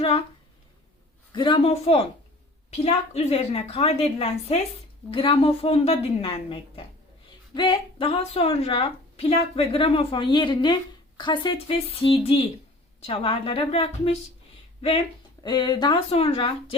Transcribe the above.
Gramofon, plak üzerine kaydedilen ses gramofonda dinlenmekte. Ve daha sonra plak ve gramofon yerini kaset ve CD çalarlara bırakmış ve daha sonra.